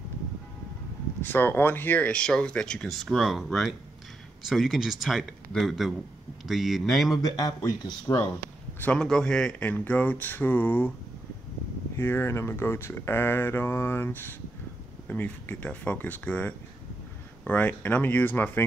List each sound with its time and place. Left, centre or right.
1.2 s speech: left; by 7.2 s centre
7.2 s speech: left
8.9 s speech: centre
9.6 s speech: left
12.0 s speech: left